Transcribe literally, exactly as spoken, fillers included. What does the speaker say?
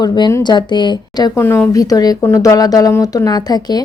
করবেন যাতে এটার কোনো ভিতরে কোনো দলা দলা মতো না থাকে।